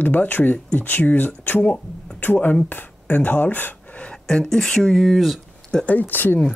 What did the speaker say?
The battery, it uses 2 amp and a half, and if you use the 18